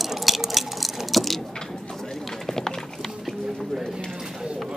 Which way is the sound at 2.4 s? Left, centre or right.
Centre.